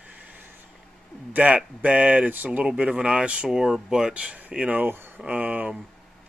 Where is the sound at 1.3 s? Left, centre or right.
Right.